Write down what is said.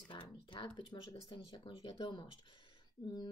Z Wami, tak? Być może dostaniecie jakąś wiadomość.